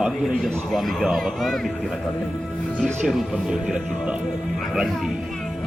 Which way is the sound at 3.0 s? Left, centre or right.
Centre.